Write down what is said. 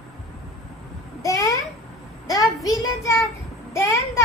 Then the